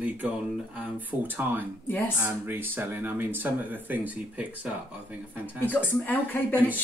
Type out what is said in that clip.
Gone full time. Yes. Reselling. I mean, some of the things he picks up, I think, are fantastic. He got some LK Bennett.